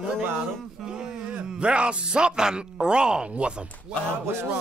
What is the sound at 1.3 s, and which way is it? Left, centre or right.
Speech, right.